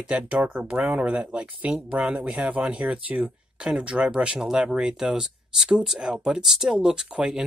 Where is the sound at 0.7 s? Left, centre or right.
Right.